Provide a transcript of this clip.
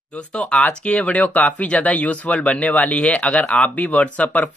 दोस्तों आज की ये वीडियो काफ़ी ज़्यादा यूज़फुल बनने वाली है। अगर आप भी व्हाट्सएप पर